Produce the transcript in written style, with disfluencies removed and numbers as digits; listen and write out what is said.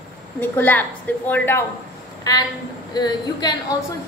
They collapse, they fall down. And you can also